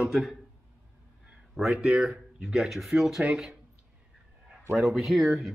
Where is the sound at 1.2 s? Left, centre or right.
Right.